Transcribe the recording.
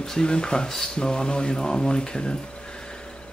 Are you impressed? No, I know you're not, I'm only kidding.